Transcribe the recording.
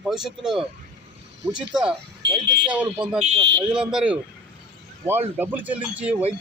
భవిష్యత్తులో ఉచిత వైద్య సేవలు పొందాల్సిన ప్రజలందరూ వాళ్ళు డబ్బులు చెల్లించి వైద్య.